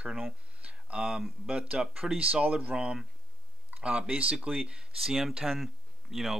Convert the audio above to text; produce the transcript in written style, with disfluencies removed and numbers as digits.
Kernel. But pretty solid ROM. Basically, CM10, you know,